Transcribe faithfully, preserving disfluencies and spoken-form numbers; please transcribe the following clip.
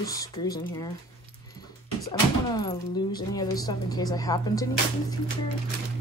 There's screws in here. So I don't want to lose any of this stuff in case I happen to need it in the future.